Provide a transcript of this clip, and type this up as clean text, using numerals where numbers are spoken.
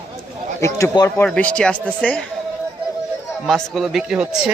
একটু পর পর বৃষ্টি আসতেছে, মাছগুলো বিক্রি হচ্ছে।